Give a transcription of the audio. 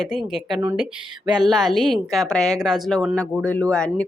అయితే ఇంకెక్కడ నుండి వెళ్ళాలి. ఇంకా ప్రయాగరాజ్లో ఉన్న గుడులు అన్నీ.